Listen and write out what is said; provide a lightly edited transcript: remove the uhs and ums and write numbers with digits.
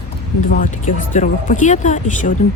Два таких здорових пакета і ще один.